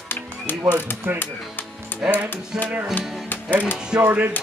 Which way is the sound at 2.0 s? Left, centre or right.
Centre.